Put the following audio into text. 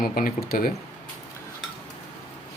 நம்ம பண்ணி கொடுத்தது.